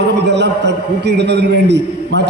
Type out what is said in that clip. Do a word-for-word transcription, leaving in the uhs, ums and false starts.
ഇതെല്ലാം ത- കൂട്ടിയിടുന്നതിന് വേണ്ടി മാറ്റി.